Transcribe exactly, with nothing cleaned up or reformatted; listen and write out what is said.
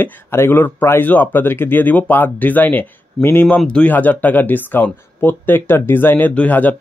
আর এগুলোর প্রাইসও আপনাদেরকে দিয়ে দিব পার ডিজাইনে মিনিমাম দুই হাজার টাকা ডিসকাউন্ট, প্রত্যেকটা ডিজাইনে দুই হাজার।